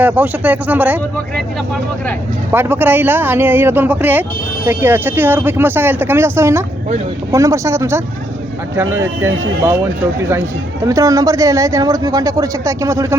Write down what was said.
पाहू शकता, एकच नंबर आहे. पाठ बकरा आहे हिला आणि हिला दोन बकरी आहेत. तर 36,000 रुपये किंमत सांगायला, तर कमी जास्त होईल ना? होईल. फोन नंबर सांगा तुमचा. 9881523480. तर मित्रांनो, नंबर दिलेला आहे, त्या नंबरवर तुम्ही कॉन्टॅक्ट करू शकता. किंमत थोडी कमी.